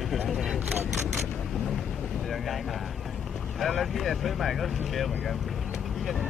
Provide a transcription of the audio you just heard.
ยังไงมา แล้วที่จะซื้อใหม่ก็คือเบลเหมือนกัน พี่จะ